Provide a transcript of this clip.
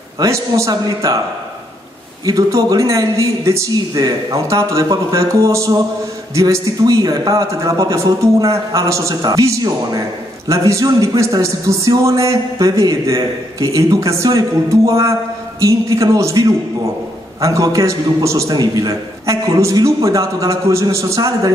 Responsabilità. Il dottor Golinelli decide a un tratto del proprio percorso di restituire parte della propria fortuna alla società. Visione. La visione di questa restituzione prevede che educazione e cultura implicano sviluppo, ancorché sviluppo sostenibile. Ecco, lo sviluppo è dato dalla coesione sociale e.